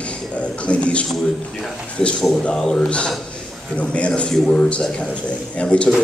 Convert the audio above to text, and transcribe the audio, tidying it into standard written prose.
Clint Eastwood, Fistful of Dollars, you know, Man of Few Words, that kind of thing. And we took it.